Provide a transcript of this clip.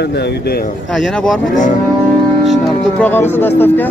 Uyda ham. Ha, yana bormi? Tushunarli. Ko'proq olsa, доставка.